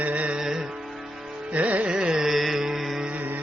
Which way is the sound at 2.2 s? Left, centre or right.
Centre.